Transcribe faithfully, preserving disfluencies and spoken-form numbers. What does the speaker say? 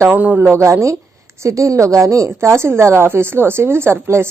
టౌనుల్లో కానీ సిటీల్లో కానీ తహసీల్దార్ ఆఫీస్లో సివిల్ సప్లైస్.